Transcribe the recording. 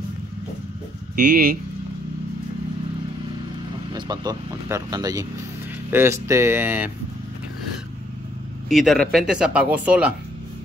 Y me espantó un perro que anda allí. Y de repente se apagó sola.